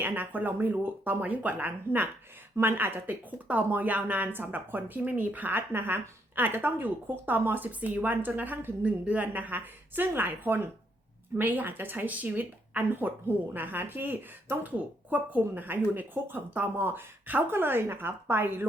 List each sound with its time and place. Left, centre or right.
0.0 s a woman's voice: right